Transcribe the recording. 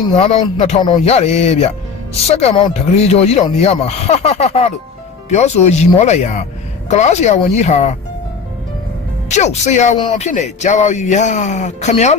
52000တောင်ရတယ်ဗျ။စက္ကန့်ပေါင်းတဂရေကျော်ကြီးတောင်နေရမှာဟာဟာဟာဟာလို့ပြောဆိုရီမောလိုက်ရာကလားဆရာဝန်ကြီးဟာကျုပ်ဆရာဝန်အဖြစ်နဲ့ကြာပါပြီဗျာခမည်း။